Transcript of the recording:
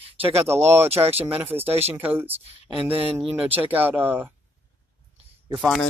Check out the Law of Attraction Manifestation Codes, and then, you know, check out your financial.